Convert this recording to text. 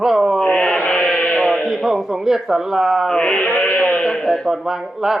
พระองค์ ที่พระองค์ทรงเรียกสรรเรา ตั้งแต่ก่อนวางราก